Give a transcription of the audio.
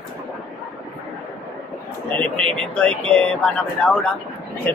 El experimento que van a ver ahora se